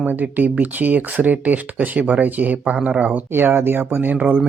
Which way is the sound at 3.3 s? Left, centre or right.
Right.